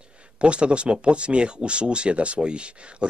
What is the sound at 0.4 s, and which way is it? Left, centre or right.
Speech, right.